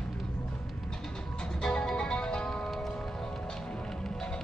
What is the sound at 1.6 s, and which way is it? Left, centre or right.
Music, centre.